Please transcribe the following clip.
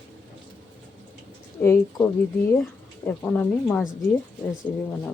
এই কবি দিয়ে এখন আমি মাছ দিয়ে রেসিপি বানাবো।